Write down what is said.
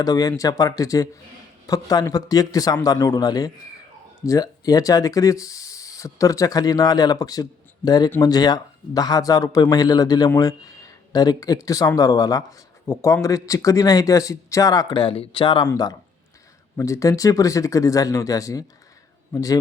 यादव यांच्या पार्टीचे फक्त आणि फक्त 31 आमदार निवडून आले. जे याच्या आधी कधीच 70च्या खाली न आलेला पक्ष डायरेक्ट म्हणजे ह्या 10,000 रुपये महिलेला दिल्यामुळे डायरेक्ट 31 आमदारवर आला. व काँग्रेसची कधी नाही ते अशी चार आकडे आले, चार आमदार. म्हणजे त्यांची परिस्थिती कधी झाली नव्हती अशी. म्हणजे.